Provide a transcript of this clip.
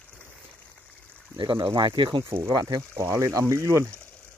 Đấy, còn ở ngoài kia không phủ các bạn thấy không? Cỏ lên ầm ĩ luôn.